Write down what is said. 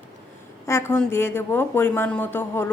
এখন দিয়ে দেব পরিমাণ মতো হলুদ।